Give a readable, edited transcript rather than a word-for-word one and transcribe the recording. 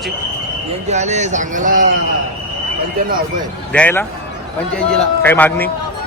यांचे आले सांगायला 95 रुपये. द्यायला? 85ला. काही मागणी?